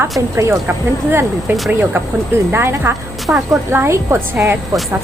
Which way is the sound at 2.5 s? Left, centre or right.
Right.